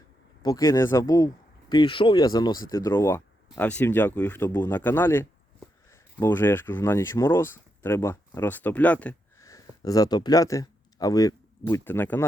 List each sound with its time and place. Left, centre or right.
0.4 s speech: centre